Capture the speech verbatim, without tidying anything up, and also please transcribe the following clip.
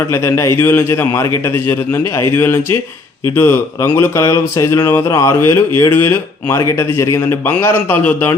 అట్లయితే అండి ఐదు వేల నుంచి అయితే మార్కెట్ అయితే జరుగుతుందండి. ఐదు వేల నుంచి ఇటు రంగులు కలగలుపు సైజులో మాత్రం ఆరు వేలు, ఏడు వేలు మార్కెట్ అయితే జరిగిందండి. బంగారం తాలు చూద్దామండి.